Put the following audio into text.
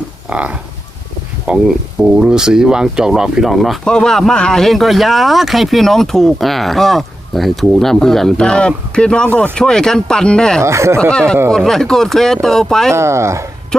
ของปู่ฤาษีวังจอกหลอกพี่น้องเนาะ เพราะว่ามหาเฮงก็อยากให้พี่น้องถูก ให้ถูกน้ำคือกันพี่น้อง แต่พี่น้องก็ช่วยกันปั่นแน่ กดไลค์กดแชร์ต่อไป ช่